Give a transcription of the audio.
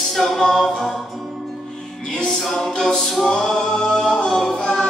To mowa, nie są to słowa.